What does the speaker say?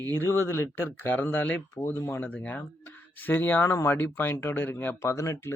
20 litre கறந்தாலே போதுமானதுங்க. சரியான மடி பாயிண்ட்டோடு இருக்குங்க. 18.